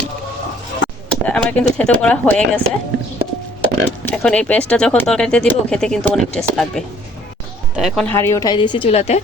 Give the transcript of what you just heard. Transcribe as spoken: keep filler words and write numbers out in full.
আমার কিন্তু থেতো করা হয়ে গেছে। এখন এই পেস্টটা যখন তরকারিতে দিব, খেতে কিন্তু অনেক টেস্ট লাগবে। তো এখন হাঁড়ি উঠাই দিয়েছি চুলাতে।